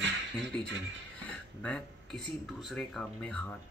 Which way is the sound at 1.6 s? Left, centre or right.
Centre.